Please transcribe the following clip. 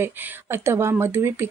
ಅಥವಾ ಮದುವೆ.